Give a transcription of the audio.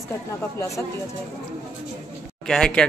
इस घटना का खुलासा किया जाएगा। क्या है, क्या?